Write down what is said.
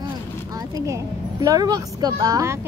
Oh, sige. Floor wax ka ba? Bakit?